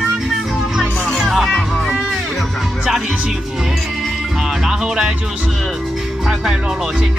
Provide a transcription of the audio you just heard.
啊，家庭幸福啊，然后呢就是快快乐乐、健。